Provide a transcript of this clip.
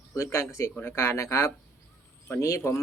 พืชการเกษตรของรายการนะครับ วันนี้ผม